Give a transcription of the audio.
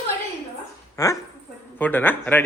ఫోటోనా? Ready.